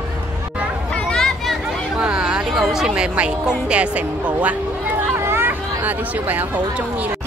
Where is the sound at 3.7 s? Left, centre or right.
Centre.